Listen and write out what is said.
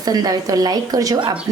પસંદ આવે તો લાઈક કરજો. આ.